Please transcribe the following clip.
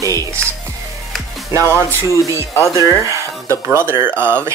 Days. Now on to the brother of